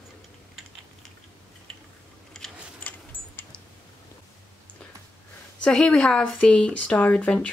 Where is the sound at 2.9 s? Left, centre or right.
Centre.